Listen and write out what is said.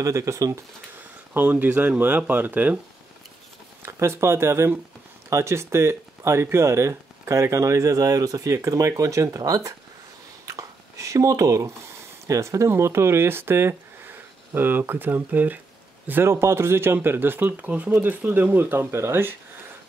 Vede că au un design mai aparte. Pe spate avem aceste aripioare care canalizează aerul să fie cât mai concentrat. Și motorul. Ia să vedem, motorul este câți amperi? 0,40 amperi. Consumă destul de mult amperaj.